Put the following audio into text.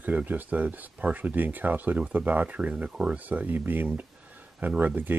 Could have just partially de-encapsulated with the battery and of course e-beamed and read the gate.